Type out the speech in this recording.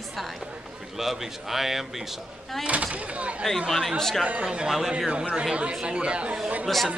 Eastside. We love Eastside. I am Eastside. I am too. Hey, my name's Scott Cromwell. I live here in Winter Haven, Florida. Listen,